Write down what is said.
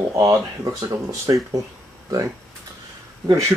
Odd. It looks like a little staple thing. I'm going to shoot.